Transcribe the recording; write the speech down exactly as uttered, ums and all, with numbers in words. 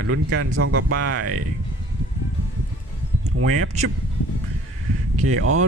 ลุ้นกันซองต่อไป เวฟชุบ โอเคออ